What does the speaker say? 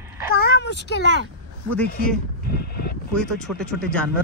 कहाँ मुश्किल है? वो देखिए, कोई तो छोटे छोटे जानवर।